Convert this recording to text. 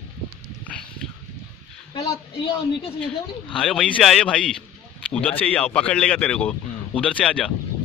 पहला ये नीचे से। अरे वहीं से आए भाई, उधर से ही आओ, पकड़ लेगा तेरे को, उधर से आ जा।